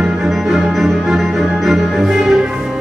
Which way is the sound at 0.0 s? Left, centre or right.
Centre.